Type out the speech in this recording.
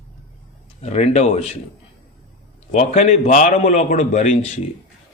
2వ వచనం, ఒకని భారములు ఒకడు భరించి.